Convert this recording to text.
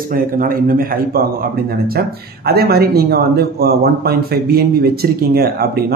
பண்ணியிருக்கனால இன்னுமே ஹைப் ஆகும் அப்படின்னு நினச்சேன். அதே மாதிரி நீங்கள் வந்து 1.5 BNB வச்சிருக்கீங்க அப்படின்னா.